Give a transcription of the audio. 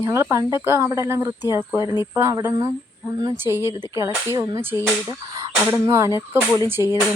ഞങ്ങൾ പണ്ടൊക്കെ അവിടെ എല്ലാം വൃത്തിയാക്കുമായിരുന്നു. ഇപ്പോൾ അവിടെ ഒന്നും ചെയ്യരുത്, കിളക്കുകയോ ഒന്നും ചെയ്യരുത്, അവിടെ ഒന്നും അനക്കുക പോലും ചെയ്യരുത്.